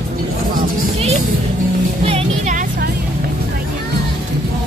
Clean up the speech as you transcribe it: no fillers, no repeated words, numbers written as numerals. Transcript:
Okay. Wait, I need to ask.